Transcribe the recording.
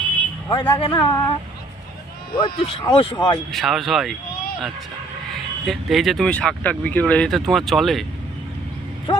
ভয় লাগে না, ওই তো সাহস হয়। সাহস হয়। আচ্ছা, এই যে তুমি শাক টাক বিক্রি করে, এটা তোমার চলে?